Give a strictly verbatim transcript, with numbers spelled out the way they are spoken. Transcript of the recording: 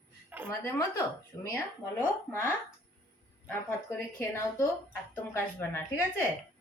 তোমাদের মতো সুমিয়া বলো মা, মা ফট করে খেয়ে নাও তো, একদম কাশবে না, ঠিক আছে?